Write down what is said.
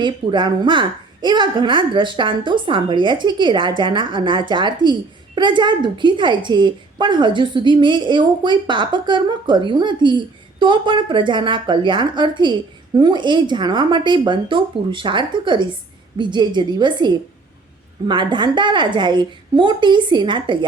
પુરાણોમાં એવા ઘણા દ્રષ્ટાંતો સાંભળ્યા છે કે રાજાના અનાચારથી પ્રજા દુઃખી થાય છે, પણ હજુ સુધી મેં એવો કોઈ પાપકર્મ કર્યું નથી. તો પણ પ્રજાના કલ્યાણ અર્થે હું એ જાણવા માટે બનતો પુરુષાર્થ કરીશ. બીજે જ દિવસે માંધાતા રાજાએ મોટી સેના તૈયાર.